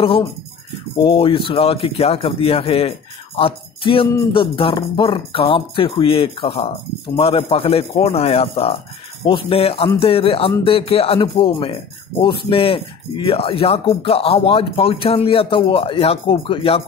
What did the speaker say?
वो इसहाक क्या कर दिया है, अत्यंत दरबर कांपते हुए कहा, तुम्हारे पहले कौन आया था? उसने अंधे के अनुभव में उसने याकूब का आवाज पहचान लिया था। वो याकूब।